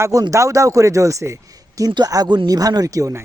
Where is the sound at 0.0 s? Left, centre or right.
Right.